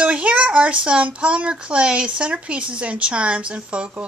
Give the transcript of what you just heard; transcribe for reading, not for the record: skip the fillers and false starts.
So here are some polymer clay centerpieces and charms and focal